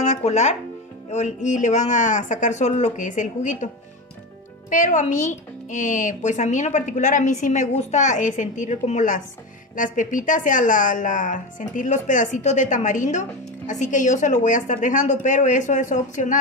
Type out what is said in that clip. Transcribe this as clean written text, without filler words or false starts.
A colar y le van a sacar solo lo que es el juguito. Pero a mí, pues a mí en lo particular, a mí sí me gusta sentir como las pepitas, o sea, sentir los pedacitos de tamarindo. Así que yo se lo voy a estar dejando, pero eso es opcional.